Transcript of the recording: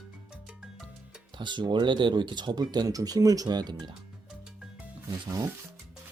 다시 원래대로 이렇게 접을 때는 좀 힘을 줘야 됩니다. 그래서.